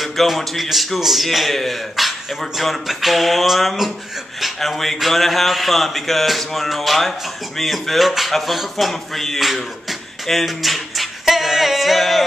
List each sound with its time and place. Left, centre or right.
0.0 s speech: centre